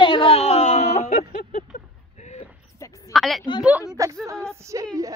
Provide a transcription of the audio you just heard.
Ale bo... Tak samo z siebie.